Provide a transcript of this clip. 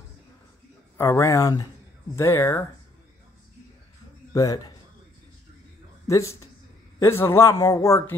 around there. But this is a lot more work than